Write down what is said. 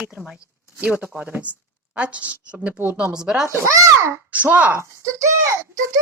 Тримай. І отако дивись. Бачиш, щоб не по одному збирати. Що? То ти.